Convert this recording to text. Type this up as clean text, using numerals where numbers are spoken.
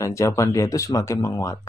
Dan jawaban dia itu semakin menguatkan.